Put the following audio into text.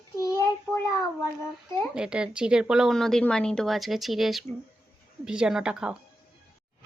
চিড়ের পোলাও বানাতে। এটা চিড়ের পোলাও অন্যদিন বানিয়ে দেবো, আজকে চিড়ে ভিজানোটা খাও।